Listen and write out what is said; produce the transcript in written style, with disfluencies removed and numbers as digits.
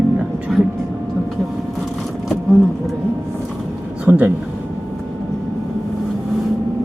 저렇게 이거는 뭐래? 손잡이야.